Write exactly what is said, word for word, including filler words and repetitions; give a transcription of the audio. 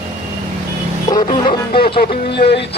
অবিলম্বে যদি এই।